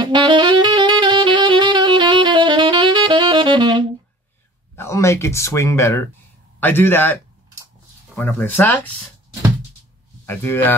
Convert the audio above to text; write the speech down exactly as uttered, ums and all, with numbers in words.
That'll make it swing better. I do that when I play sax. I do that.